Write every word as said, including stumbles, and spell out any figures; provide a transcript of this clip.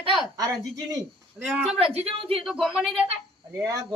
આ રણજીતજીની. ચમ રણજીતજી નું થયું? તો ગામમાં નહીં રહેતા? અલે.